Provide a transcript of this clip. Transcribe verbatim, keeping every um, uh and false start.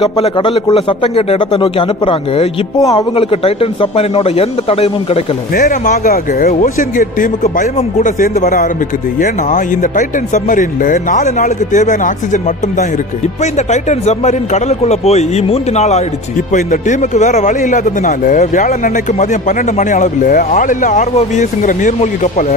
கப்பலை கடலுக்குள்ள சத்தம் கேட்ட இடத்தை நோக்கி அனுப்புறாங்க. இப்போ அவங்களுக்கு டைட்டன் சப்மரீனோட எந்த தடயமும் கிடைக்கல. நேரம் ஆக ஆக ஓஷன் கேட் டீமுக்கு பயமும் கூட சேர்ந்து வர ஆரம்பிக்குது. ஏன்னா இந்த டைட்டன் சப்மரீன்ல நாலு நாளுக்கு தேவையான ஆக்சிஜன் மட்டும் தான் இருக்கு. இப்ப இந்த டைட்டன் சப்மரீன் கடலுக்குள்ள போய் மூன்று நாள் ஆயிடுச்சு. இப்ப இந்த டீமுக்கு வேற வழி இல்லாததுனால வியாழன் அன்னைக்கு மதியம் பன்னெண்டு மணி அளவுல ஆள் இல்ல ஆர்ஓவிஎஸ்ங்கிற நீர்மூழ்கி கப்பலை.